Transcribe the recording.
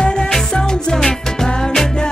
The sounds of paradise.